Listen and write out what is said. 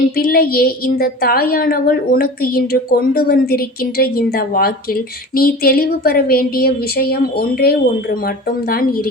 என் பிள்ளையே, இந்த தாயானவள் உனக்கு இன்று கொண்டு வந்திருக்கின்ற இந்த வாக்கில் நீ தெளிவு பெற வேண்டிய விஷயம் ஒன்றே ஒன்று மட்டும்தான்.